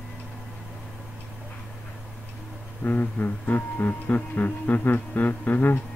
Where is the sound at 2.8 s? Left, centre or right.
Left.